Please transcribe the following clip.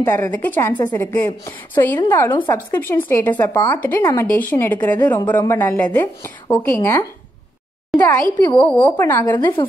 தர்றதுக்கு சான்சஸ் இருக்குது. ஸோ இருந்தாலும் சப்ஸ்கிரிப்ஷன் ஸ்டேட்டஸை பார்த்துட்டு நம்ம டெசிஷன் எடுக்கிறது ரொம்ப ரொம்ப நல்லது. ஓகேங்க. இந்த ஐபிஓ ஓப்பன் ஆகிறது.